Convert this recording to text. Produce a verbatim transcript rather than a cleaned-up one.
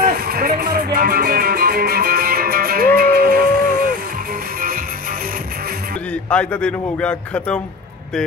جی اج دا دن ہو گیا ختم۔